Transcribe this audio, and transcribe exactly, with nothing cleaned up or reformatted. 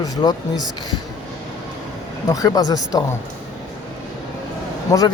Już lotnisk, no chyba ze sto. Może.